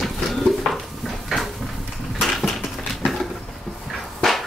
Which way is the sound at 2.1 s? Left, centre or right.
Centre.